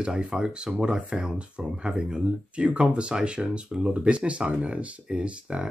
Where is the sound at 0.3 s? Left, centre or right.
Right.